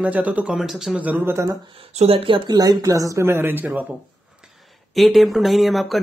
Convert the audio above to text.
चाहते हो तो कमेंट सेक्शन में जरूर बताना, सो that कि आपकी लाइव क्लासेस पे मैं अरेंज करवा पाऊँ। 8 AM to 9 AM आपका।